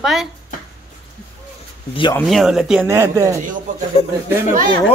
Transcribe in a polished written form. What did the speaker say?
Vaya. Dios mío, le tiene este. Digo porque siempre usted me empujó.